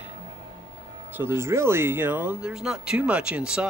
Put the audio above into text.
So there's really, you know, there's not too much inside.